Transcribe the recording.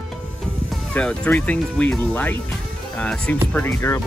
So three things we like. Seems pretty durable.